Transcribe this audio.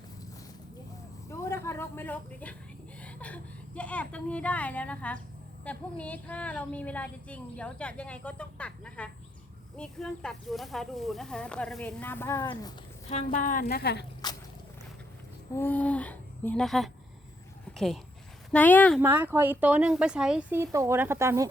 ดูนะคะรกไม่รกดู จะแอบตรงนี้ได้แล้วนะคะ แต่พรุ่งนี้ถ้าเรามีเวลาจริงๆเดี๋ยวจะยังไงก็ต้องตัดนะคะ มีเครื่องตัดอยู่นะคะดูนะคะ บริเวณหน้าบ้านข้างบ้านนะคะ โอ้ นี่นะคะ โอเค ไหนอะหมาคอยอีกตัวหนึ่งไปใช้ซี่โตนะคะ ตอนนี้